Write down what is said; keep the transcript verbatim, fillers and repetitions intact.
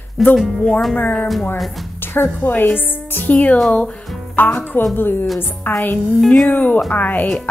The warmer, more turquoise, teal, aqua blues, I knew I,